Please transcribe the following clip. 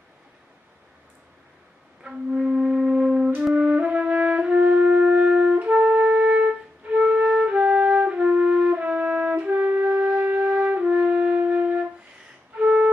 (no speech)